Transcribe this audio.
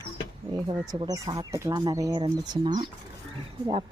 வேக வச்சு கூட சாப்பிட்டுக்கலாம் நிறைய இருந்துச்சுன்னா. இது.